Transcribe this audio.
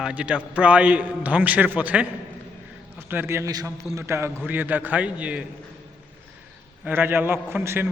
যেটা প্রায় ধ্বংসের পথে। আপনাদেরকে আমি সম্পূর্ণটা ঘুরিয়ে দেখাই যে রাজা লক্ষণ সেন।